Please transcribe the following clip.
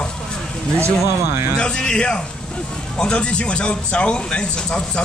你唱看觅啊？王昭君你晓？王昭君唱我烧烧没烧烧。